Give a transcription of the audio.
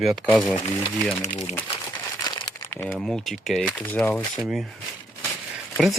Отказувати в їді я не буду. Мультикейк взяли собі. В принципі,